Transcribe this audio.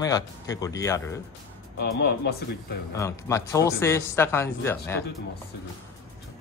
目が結構リアル。あ、まあまっすぐいったよね。うん、まあ矯正した感じだよね。どっちかというとまっすぐ。